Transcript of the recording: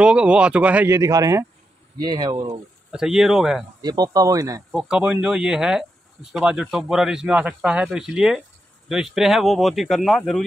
रोग वो आ चुका है, ये दिखा रहे हैं। ये है वो रोग। अच्छा, ये रोग है, ये पोक्का बोइन है। पोक्का बोइन जो ये है, उसके बाद जो टॉप बोरर इसमें आ सकता है, तो इसलिए जो स्प्रे है वो बहुत ही करना जरूरी।